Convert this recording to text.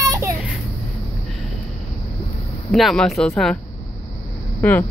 Not muscles, huh? Huh.